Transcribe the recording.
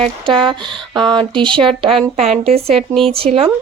একটা T shirt and প্যান্টের set নিয়েছিলাম।